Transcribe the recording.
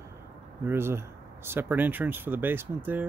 There is a separate entrance for the basement there.